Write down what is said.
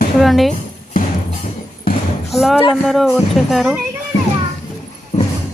చూడండి, వాళ్ళందరూ వచ్చేసారు.